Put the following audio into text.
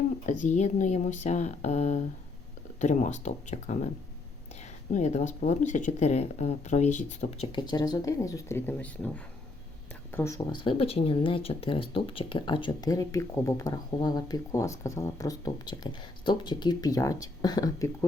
З'єднуємося трьома стовпчиками. Ну, я до вас повернуся, 4 пров'яжіть стовпчики через один і зустрінемось знову. Так, прошу вас вибачення, не 4 стовпчики, а 4 піко, бо порахувала піко, а сказала про стовпчики. Стовпчиків 5, а піко.